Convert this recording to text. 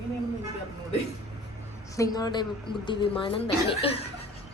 എങ്ങനെയാണെന്ന് എനിക്ക് അറിഞ്ഞൂടെ. നിങ്ങളുടെ ബുദ്ധി വിമാനം തന്നെ.